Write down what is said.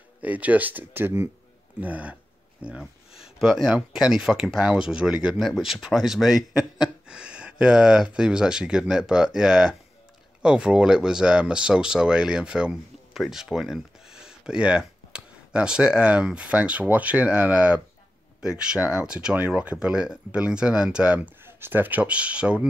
It just didn't, nah, you know. But, you know, Kenny fucking Powers was really good in it, which surprised me. Yeah, he was actually good in it. But, yeah, overall it was a so-so Alien film. Pretty disappointing. But, yeah, that's it. Thanks for watching, and a big shout out to Johnny Rocker Billington and Steph Chops Soden.